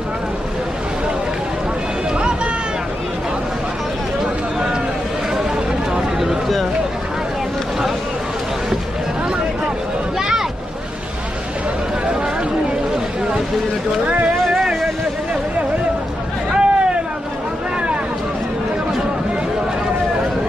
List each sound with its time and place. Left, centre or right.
5.9 s a sound: centre
10.1 s boat: centre
16.5 s hubbub: right